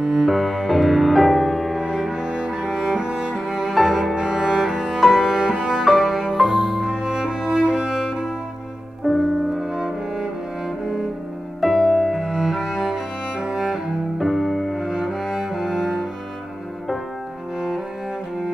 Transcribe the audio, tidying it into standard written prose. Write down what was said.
(no speech)